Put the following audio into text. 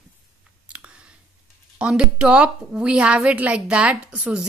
On the top we have it like that. So